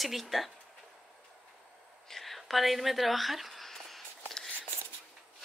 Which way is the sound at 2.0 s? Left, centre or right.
Centre.